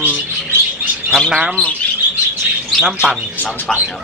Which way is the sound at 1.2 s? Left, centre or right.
Centre.